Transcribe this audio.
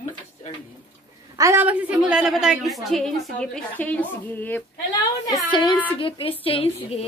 Ano, magsisimula na ba tayo? Exchange gift, exchange gift. Hello na! Exchange gift, exchange gift.